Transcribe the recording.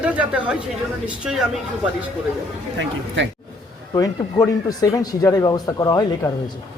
যাতে হয় সেই জন্য নিশ্চয়ই আমি সুপারিশ করে যাব। Thank you. 24x7 সিজারের ব্যবস্থা করা হয় লেখা রয়েছে।